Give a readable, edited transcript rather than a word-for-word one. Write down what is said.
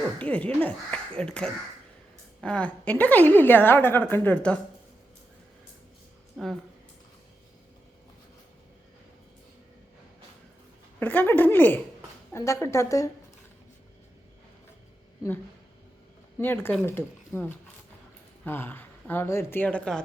ഓടി വരികയാണ് എടുക്കാൻ. ആ, എന്റെ കയ്യിലില്ല, അതാ അവിടെ കിടക്കണ്ട, എടുത്തോ. ആ, എടുക്കാൻ കിട്ടണില്ലേ? എന്താ കിട്ടാത്ത? ഇനി എടുക്കാൻ കിട്ടും. ആ, അവൾ വരുത്തി അവിടെ.